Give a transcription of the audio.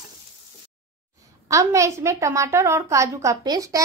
अब मैं इसमें टमाटर और काजू का पेस्ट